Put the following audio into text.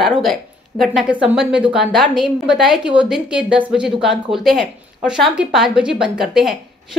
हो गए। घटना के संबंध में दुकानदार ने बताया कि वो दिन के 10 बजे दुकान खोलते हैं और शाम के 5 बजे बंद करते हैं।